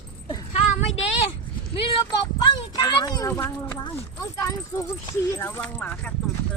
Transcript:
ถ้าไม่ดี มีระบบป้องกัน ระวังระวัง ป้องกันสูบฉีด ระวังหมากัดตูดเธอ